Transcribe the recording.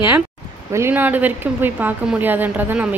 வெளிநாடு வரைக்கும் போய் பார்க்க முடியாதுன்றதை நம்ம.